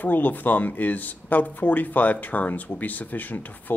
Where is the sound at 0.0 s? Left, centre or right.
Left.